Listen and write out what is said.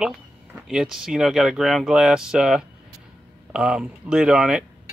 It's, you know, got a ground glass lid on it.